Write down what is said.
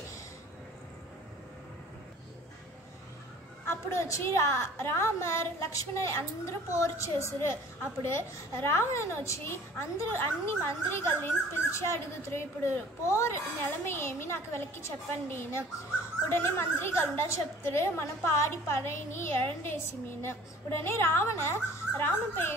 అప్పుడు వచ్చి రామర్ లక్ష్మణ అందరూ పోరు చేసారు. అప్పుడు రావణన్ వచ్చి అందరూ అన్ని మంత్రిగల్ని పిలిచి అడుగుతారు, ఇప్పుడు పోరు నిలమ ఏమి నాకు వెలక్కి చెప్పండి. ఉడనే మంత్రిగలుండా చెప్తారు, మనం పాడి పడైని ఎరండేసి మీను. ఉడనే రామ.